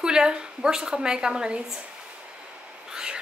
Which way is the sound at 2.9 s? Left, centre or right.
Centre.